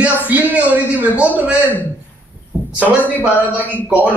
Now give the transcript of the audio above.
Feel नहीं हो रही थी मेरे को, तो मैं समझ नहीं पा रहा था कि कॉल।